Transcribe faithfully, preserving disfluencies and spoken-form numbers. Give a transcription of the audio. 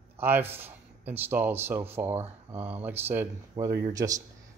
I've installed so far. Uh, like I said, whether you're just